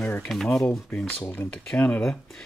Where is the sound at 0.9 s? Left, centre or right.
Left.